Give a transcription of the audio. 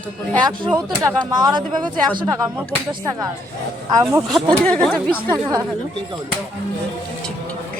170 টাকার মা ওরা দিবে গেছে 100 টাকা, মোর 50 টাকা, আর মোর কথা দিয়ে গেছে 20 টাকা। ঠিক ঠিক।